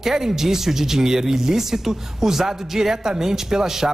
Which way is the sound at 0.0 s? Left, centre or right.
Centre.